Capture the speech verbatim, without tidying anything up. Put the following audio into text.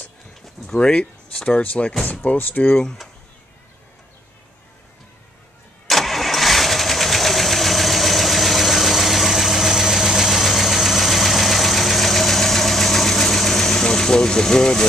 Great, starts like it's supposed to. I'll close the hood.